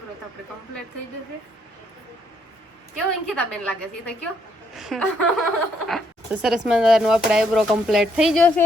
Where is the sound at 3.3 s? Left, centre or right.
Centre.